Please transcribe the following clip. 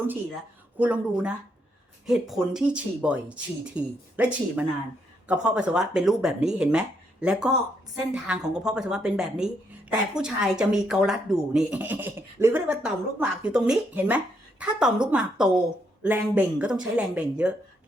ต้องฉี่แล้ว คุณลองดูนะ เหตุผลที่ฉี่บ่อย ฉี่ถี่และฉี่มานานกระเพาะปัสสาวะเป็นรูปแบบนี้เห็นไหมแล้วก็เส้นทางของกระเพาะปัสสาวะเป็นแบบนี้ แต่ผู้ชายจะมีเกาลัดอยู่นี่ หรือเขาเรียกว่าต่อมลูกหมากอยู่ตรงนี้เห็นไหมถ้าต่อมลูกหมากโต แรงเบ่งก็ต้องใช้แรงเบ่งเยอะ